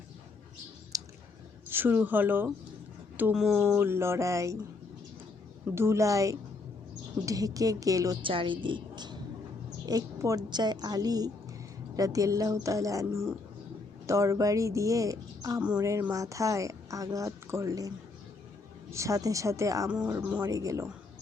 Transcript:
শুরু হলো তুমুল লড়াই। ধুলায় ঢেকে গেল চারিদিক। এক পর্যায়ে আলী রাদিয়াল্লাহু তাআলা আনহু তরবারি দিয়ে আমরের মাথায় আঘাত করলেন। সাথে সাথে আমর মরে গেল।